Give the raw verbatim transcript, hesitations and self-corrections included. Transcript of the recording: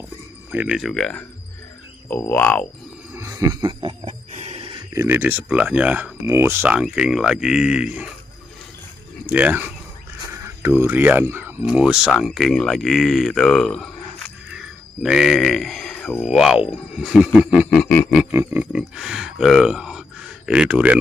Ini juga. Wow. Ini di sebelahnya Musang King lagi. Ya. Durian Musang King lagi tuh. Nih, wow. Tuh, ini durian.